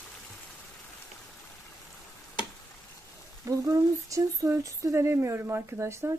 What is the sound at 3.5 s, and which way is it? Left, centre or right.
Speech, right.